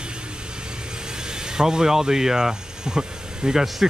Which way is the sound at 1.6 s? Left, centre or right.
Right.